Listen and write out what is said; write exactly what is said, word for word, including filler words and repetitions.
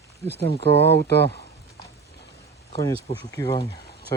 Jestem koło auta. Koniec poszukiwań.